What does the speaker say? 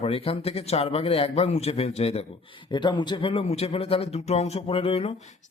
এখান থেকে 4 ভাগের 1 ভাগ মুছে ফেলছে। এই দেখো, এটা মুছে ফেললো, মুছে ফেলে তাহলে দুটো অংশ পড়ে রইলো।